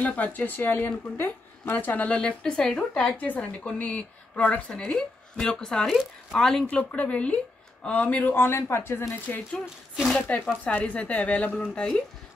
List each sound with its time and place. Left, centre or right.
0.0 s speech: left
9.3 s speech: left